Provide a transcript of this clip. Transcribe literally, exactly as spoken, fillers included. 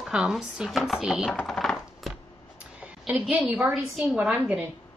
Comes so you can see. And again, you've already seen what I'm gonna